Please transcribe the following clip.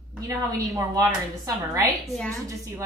You know how we need more water in the summer, right? So we should just do